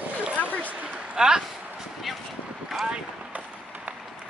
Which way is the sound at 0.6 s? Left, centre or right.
Right.